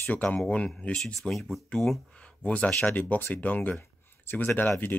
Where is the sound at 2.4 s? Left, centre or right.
Left.